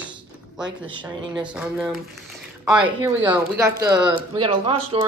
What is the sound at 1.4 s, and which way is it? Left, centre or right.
Speech, centre.